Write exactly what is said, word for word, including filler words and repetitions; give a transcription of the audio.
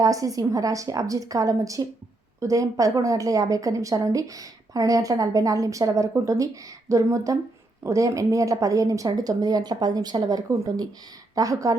రాశి సింహరాశి. అభిజిత్ కాలం వచ్చి ఉదయం పదకొండు గంటల యాభై ఒక్క నిమిషాల నుండి పన్నెండు గంటల నలభై నాలుగు నిమిషాల వరకు ఉంటుంది. దుర్ముహూర్తం ఉదయం ఎనిమిది గంటల పదిహేను నిమిషాల నుండి తొమ్మిది గంటల పది నిమిషాల వరకు ఉంటుంది. రాహుకాలం.